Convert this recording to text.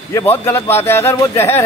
ये बहुत गलत बात है। अगर वो जहर